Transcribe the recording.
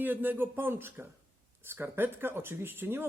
Jednego pączka. Skarpetka oczywiście nie.